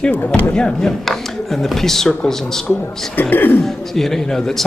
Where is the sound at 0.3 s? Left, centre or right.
Centre.